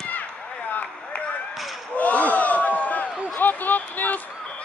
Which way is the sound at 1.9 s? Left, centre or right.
Left.